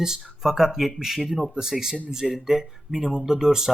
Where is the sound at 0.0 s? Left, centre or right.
Centre.